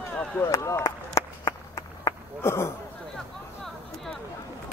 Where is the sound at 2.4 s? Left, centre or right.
Left.